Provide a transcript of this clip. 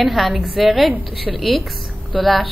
הנגזרת של x גדולה.